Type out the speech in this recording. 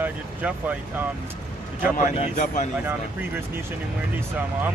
The Japanese, and the previous nation in where this.